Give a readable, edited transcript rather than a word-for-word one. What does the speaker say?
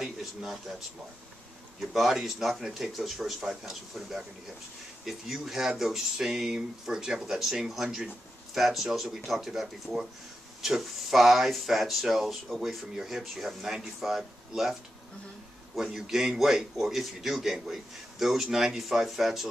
Is not that smart. Your body is not going to take those first 5 pounds and put them back on your hips. If you have those same, for example, that same 100 fat cells that we talked about before, took 5 fat cells away from your hips, you have 95 left. When you gain weight, or if you do gain weight, those 95 fat cells